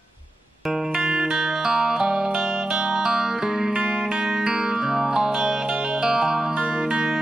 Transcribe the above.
(no speech)